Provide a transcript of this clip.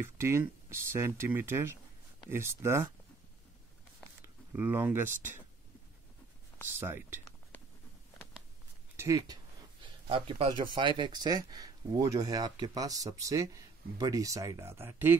15 centimeter is the longest side। ठीक, आपके पास जो 5x है वो जो है आपके पास सबसे बड़ी साइड आता है, ठीक।